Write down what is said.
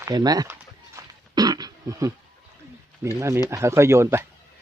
เห็นไหม มีไหมมีอ่ะค่อยๆโยนไป